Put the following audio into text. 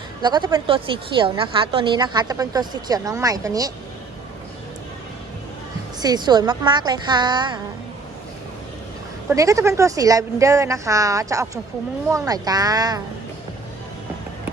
แล้วก็จะเป็นตัวสีเขียวนะคะ ตัวนี้นะคะจะเป็นตัวสีเขียวน้องใหม่ตัวนี้ สีสวยมากๆเลยค่ะ ตัวนี้ก็จะเป็นตัวสีลาเวนเดอร์นะคะ จะออกชมพูม่วงๆหน่อยจ้า